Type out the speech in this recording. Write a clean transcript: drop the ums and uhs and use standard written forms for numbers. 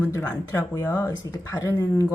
분들 많더라고요. 그래서 이게 바르는 거.